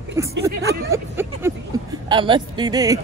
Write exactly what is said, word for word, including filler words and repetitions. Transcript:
I'm S B D.